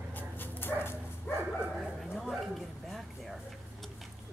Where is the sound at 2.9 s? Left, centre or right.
Centre.